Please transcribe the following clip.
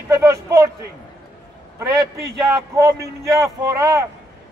Γήπεδο Sporting. Πρέπει για ακόμη μια φορά.